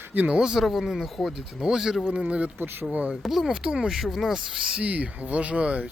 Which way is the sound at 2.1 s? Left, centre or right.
Right.